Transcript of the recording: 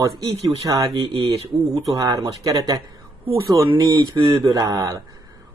Az ifjúsági és U23-as kerete 24 főből áll.